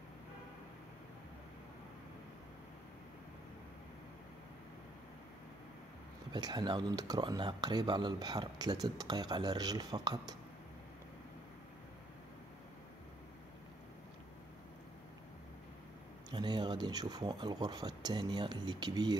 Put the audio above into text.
بطبيعة الحال نعاودو نذكروا أنها قريبة على البحر، 3 دقائق على الرجل فقط. هنايا غادي نشوفوا الغرفة الثانية اللي كبيرة.